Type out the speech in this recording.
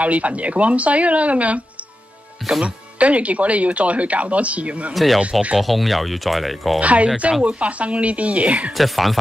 呢份嘢，佢話唔使噶啦咁樣，咁咯。跟住結果你要再去校多次咁樣。即係又撲個空，又要再嚟過，係，即係會發生呢啲嘢。即係反。